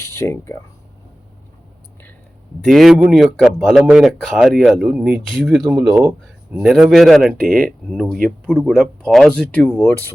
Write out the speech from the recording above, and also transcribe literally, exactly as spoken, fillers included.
ఇంకా దేవుని యొక్క బలమైన కార్యాలు నీ జీవితంలో నెరవేరాలంటే నువ్వు ఎప్పుడు కూడా పాజిటివ్ వర్డ్స్.